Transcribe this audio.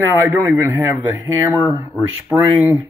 Now, I don't even have the hammer or spring.